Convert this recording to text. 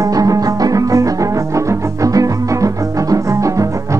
(no speech)